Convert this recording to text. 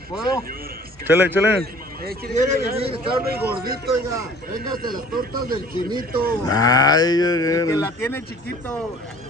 ¿Puedo? Chele, chele. Quiere vivir sano y gordito, oiga. Véngase las tortas del chinito. Ay, ay, Que la tiene chiquito.